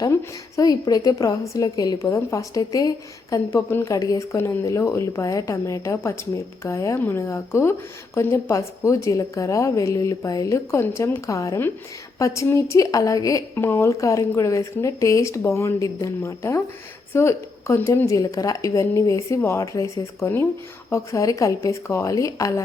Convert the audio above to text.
So ఇప్పుడైతే ప్రాసెస్లోకి వెళ్ళిపోదాం. ఫస్ట్ అయితే కందిపప్పును కడిగేసుకొని అందులో ఉల్లిపాయ, టమాటా, పచ్చిమిరపకాయ, మునగాకు, కొంచెం పసుపు, జీలకర్ర, వెల్లుల్లిపాయలు, కొంచెం కారం, పచ్చిమిర్చి, అలాగే మామూలు కారం కూడా వేసుకుంటే టేస్ట్ బాగుండిద్ది అనమాట. సో కొంచెం జీలకర్ర ఇవన్నీ వేసి వాటర్ వేసేసుకొని ఒకసారి కలిపేసుకోవాలి. అలా.